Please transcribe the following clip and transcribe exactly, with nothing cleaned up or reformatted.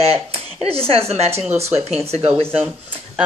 That. And it just has the matching little sweatpants to go with them.